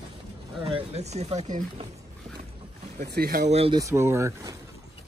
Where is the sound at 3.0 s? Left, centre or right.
Right.